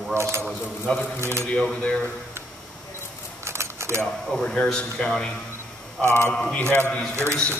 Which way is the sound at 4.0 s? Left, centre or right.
Centre.